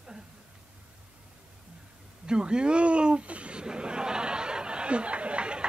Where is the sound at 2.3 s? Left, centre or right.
Right.